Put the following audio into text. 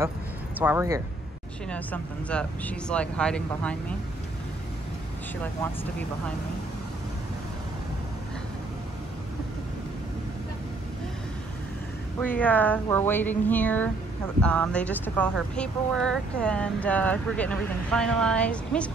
That's why we're here. She knows something's up. She's like hiding behind me. She like wants to be behind me. We're waiting here. They just took all her paperwork and we're getting everything finalized. Miss.